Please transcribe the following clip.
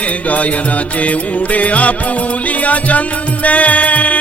गायनाचे उडे आपुलिया चंदे.